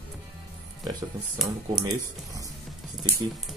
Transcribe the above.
Presta atenção no começo. Você tem que